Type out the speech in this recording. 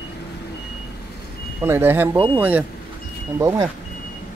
Con này đề 24 luôn nha, 24 ha.